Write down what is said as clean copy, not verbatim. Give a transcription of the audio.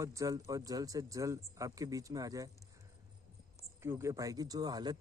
बहुत जल्द और जल्द से जल्द आपके बीच में आ जाए, क्योंकि भाई की जो हालत।